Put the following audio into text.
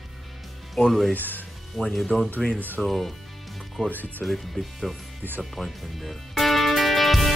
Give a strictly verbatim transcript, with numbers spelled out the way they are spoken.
Always when you don't win, so of course it's a little bit of disappointment there.